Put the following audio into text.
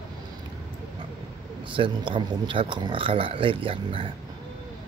เส้นความคมชัดของอักขระเลขยันต์นะฮะ